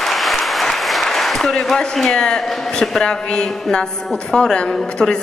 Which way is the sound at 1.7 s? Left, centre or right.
Centre.